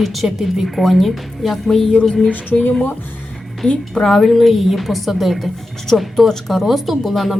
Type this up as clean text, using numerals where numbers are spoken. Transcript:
Чи підвіконні, як ми її розміщуємо, і правильно її посадити, щоб точка росту була на